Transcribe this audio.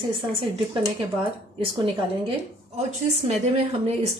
इस तरह से डिप करने के बाद इसको निकालेंगे और जिस मैदे में हमने इस।